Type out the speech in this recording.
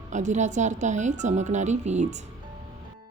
अधिराचा अर्थ आहे चमकणारी वीज.